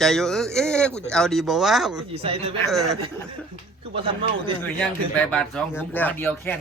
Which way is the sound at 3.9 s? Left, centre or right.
Centre.